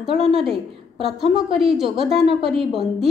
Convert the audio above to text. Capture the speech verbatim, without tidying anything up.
ଆନ୍ଦୋଳନରେ ପ୍ରଥମ କରି ଯୋଗଦାନ କରି ବନ୍ଦୀ।